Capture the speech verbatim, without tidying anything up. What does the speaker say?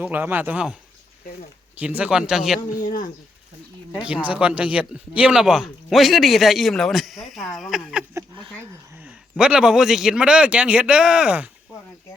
สุกแล้วมาตัวเฮา กินซะก่อนจังเฮ็ด กินซะก่อนจังเฮ็ดอิ่มแล้วบ่โอ้ยคือดีแท้อิ่มแล้วนะ ใช้ผ้าว่าไง บ่ใช้ เบิดแล้วบ่ผู้สิกินมาเด้อแกงเห็ดเด้อ พวกนั้นแก